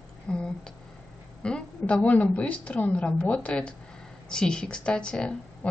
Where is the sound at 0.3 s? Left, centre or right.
Centre.